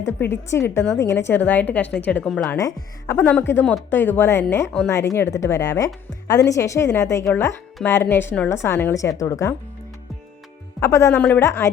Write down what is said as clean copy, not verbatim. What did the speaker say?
ഇത് പിടിച്ച് കിട്ടുന്നത് ഇങ്ങനെ ചെറുതായിട്ട് കഷ്ണിച്ചെടുക്കുമ്പോഴാണ്. അപ്പോൾ നമുക്കിത് മൊത്തം ഇതുപോലെ തന്നെ ഒന്ന് അരിഞ്ഞെടുത്തിട്ട് വരാവേ. അതിനുശേഷം ഇതിനകത്തേക്കുള്ള മാരിനേഷനുള്ള സാധനങ്ങൾ ചേർത്ത് കൊടുക്കാം. അപ്പോൾ അതാ നമ്മളിവിടെ അരി